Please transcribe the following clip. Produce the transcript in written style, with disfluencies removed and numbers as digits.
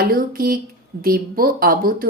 অলৌকিক দিব্য অবতরণ।